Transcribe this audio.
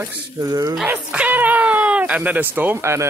Hallo. En dit is Tom. En